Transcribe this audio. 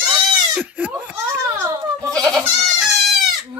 Oo.